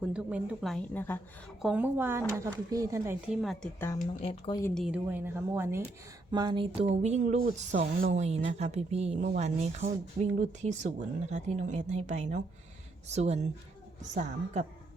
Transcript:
คุณทุกเม้นท์ทุกไลค์นะคะ ของเมื่อวานนะคะพี่ๆท่านใดที่มาติดตามน้องเอสก็ยินดีด้วยนะคะ เมื่อวานนี้มาในตัววิ่งลูด2หน่วยนะคะพี่ๆเมื่อวานนี้เข้าวิ่งลูดที่0นะคะที่น้องเอสให้ไปเนาะ ส่วน 3 กับ